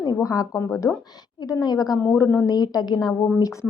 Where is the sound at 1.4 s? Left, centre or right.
Left.